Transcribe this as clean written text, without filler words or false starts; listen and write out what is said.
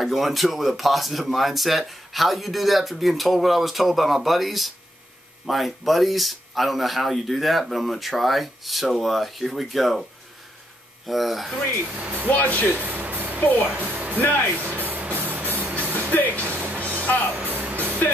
I go into it with a positive mindset. How you do that for being told what I was told by my buddies, I don't know how you do that, but I'm going to try. So here we go. 3, watch it. 4, nice. 6, up.